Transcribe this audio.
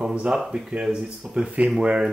Comes up because it's OpenFirmware.